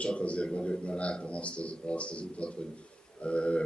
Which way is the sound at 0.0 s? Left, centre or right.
Left.